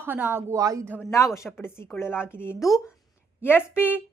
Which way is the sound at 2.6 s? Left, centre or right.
Centre.